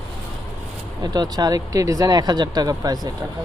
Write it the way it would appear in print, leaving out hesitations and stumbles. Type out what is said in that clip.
এটা হচ্ছে আরেকটি ডিজাইন, 1000 টাকা প্রাইস এটা।